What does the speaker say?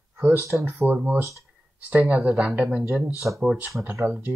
First and foremost, Sting as a random engine supports methodology.